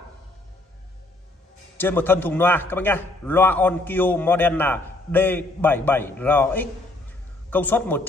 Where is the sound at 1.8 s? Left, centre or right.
Centre.